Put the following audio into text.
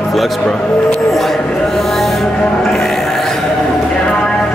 Flex, bro.